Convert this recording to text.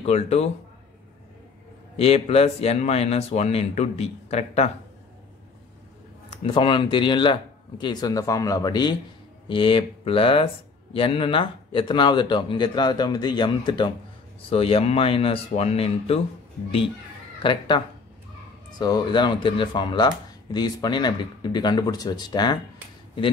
Equal to a plus n minus 1 into d, கரெக்டாக? இந்த formula நமக்கு தெரியும்ல? ஓகே, ஸோ இந்த ஃபார்முலா படி ஏ ப்ளஸ் என்னன்னா எத்தனாவது டேர்ம்? இங்கே எத்தனாவது டேர்ம் இது? Mth term. So m minus 1 into d, கரெக்டாக? ஸோ இதான் நமக்கு தெரிஞ்ச ஃபார்முலா. இது யூஸ் பண்ணி நான் இப்படி கண்டுபிடிச்சி வச்சுட்டேன். இது.